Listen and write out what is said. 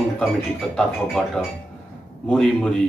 कमिटीको तर्फबाट मुरी मुरी।